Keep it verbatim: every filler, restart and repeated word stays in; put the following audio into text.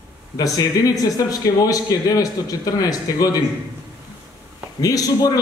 Da se jedinice srpske vojske devetsto četrnaeste. godine nisu borile